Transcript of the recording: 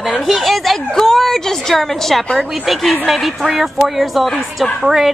And he is a gorgeous German Shepherd. We think he's maybe 3 or 4 years old. He's still pretty.